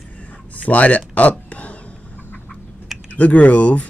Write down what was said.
Slide it up the groove.